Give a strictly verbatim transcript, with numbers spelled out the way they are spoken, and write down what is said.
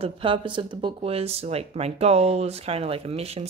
The purpose of the book was, like my goals, kind of like a mission.